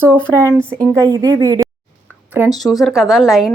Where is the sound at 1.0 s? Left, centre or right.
Centre.